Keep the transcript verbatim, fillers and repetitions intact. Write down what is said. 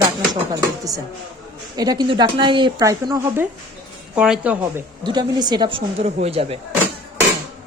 ডাকনা সহকারে দেখতেছেন। এটা কিন্তু ডাকনায় ফ্রাই প্যানও হবে, কড়াইতেও হবে, দুটা মিলে সেট আপ সুন্দর হয়ে যাবে।